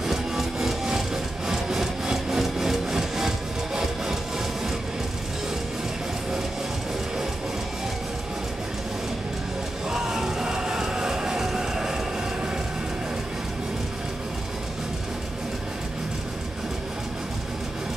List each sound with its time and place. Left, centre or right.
0.0 s music: centre
9.8 s music: centre